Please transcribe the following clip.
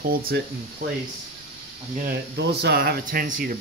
Holds it in place. Those have a tendency to